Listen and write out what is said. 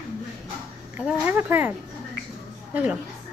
I got a hermit crab. Look at him.